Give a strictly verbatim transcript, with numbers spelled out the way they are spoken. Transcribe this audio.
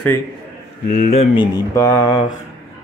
Le mini-bar.